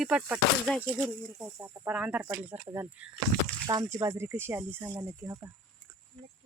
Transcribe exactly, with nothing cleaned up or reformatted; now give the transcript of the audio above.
पटपट जायचं घरी उरकायचं आता, पर अंधार पडल्यासारखं झालं. तर आमची बाजरी कशी आली सांगा नक्की, हो का?